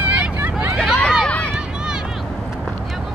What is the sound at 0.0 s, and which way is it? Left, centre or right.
Hubbub, centre.